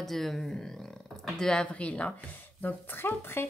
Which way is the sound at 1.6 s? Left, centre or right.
Left.